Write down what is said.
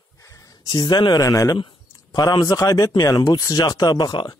Sizden öğrenelim. Paramızı kaybetmeyelim. Bu sıcakta bak.